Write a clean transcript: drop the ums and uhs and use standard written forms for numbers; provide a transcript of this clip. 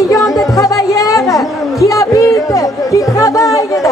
Millions de travailleurs qui habitent, qui travaillent.